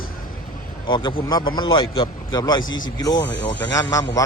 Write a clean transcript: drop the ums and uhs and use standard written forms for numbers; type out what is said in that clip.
ออกจากพุ่นมาประมาณ100เกือบ140กิโลออกจากงานมาเมื่อวาน